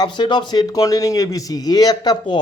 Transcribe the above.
Subset of set containing ABC. A একটা পদ।